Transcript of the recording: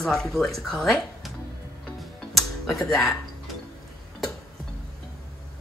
A lot of people like to call it. Look at that.